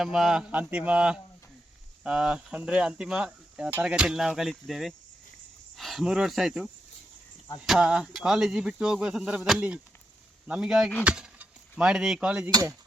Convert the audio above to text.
ನಮ್ಮ ಅಂತಿಮ ಅಂದರೆ ಅಂತಿಮ ತರಗತಿಯಲ್ಲಿ ನಾವು ಕಲಿತಿದ್ದೇವೆ. 3 ವರ್ಷ ಆಯಿತು. ಕಾಲೇಜಿಗೆ ಬಿಟ್ಟು ಹೋಗುವ ಸಂದರ್ಭದಲ್ಲಿ ನಮಗಾಗಿ ಮಾಡಿದ ಈ ಕಾಲೇಜಿಗೆ.